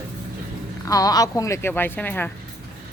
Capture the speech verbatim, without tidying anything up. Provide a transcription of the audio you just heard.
อ๋อ เอาโครงเหล็กเก็บไว้ใช่ไหมคะ